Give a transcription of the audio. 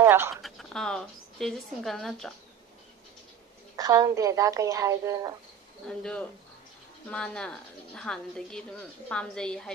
ꯑꯥꯎ, ꯆꯦꯁꯦ ꯁꯤꯡꯒꯜ ꯅꯠꯇ꯭ꯔꯣ? ꯈꯪꯗꯦꯗ, ꯀꯩ ꯍꯥꯏꯗꯣꯏꯅꯣ꯫ ꯑꯗꯨ ꯃꯥꯅ ꯍꯥꯟꯅꯗꯒꯤ ꯑꯗꯨꯝ ꯄꯥꯝꯖꯩ꯫